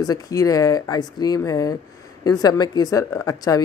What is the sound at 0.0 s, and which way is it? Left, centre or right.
Speech, centre.